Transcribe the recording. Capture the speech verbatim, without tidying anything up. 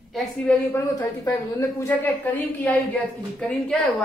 X की value अपन को thirty five. उन्होंने पूछा क्या करीम की आयु ज्ञात कीजिए। करीम क्या है?